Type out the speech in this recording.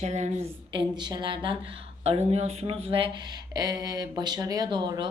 Endişelerden arınıyorsunuz ve başarıya doğru.